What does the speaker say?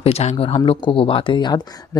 पे जाएंगे और हम लोग को वो बातें याद।